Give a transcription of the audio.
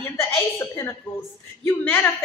In the Ace of Pentacles, you manifest.